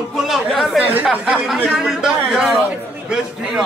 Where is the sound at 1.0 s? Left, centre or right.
Centre.